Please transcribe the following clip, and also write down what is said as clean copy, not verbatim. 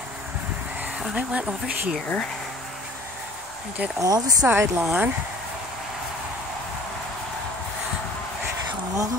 I went over here and did all the side lawn, all the